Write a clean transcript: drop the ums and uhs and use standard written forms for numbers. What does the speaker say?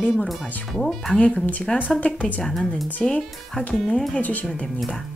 알림으로 가시고 방해금지가 선택되지 않았는지 확인을 해주시면 됩니다.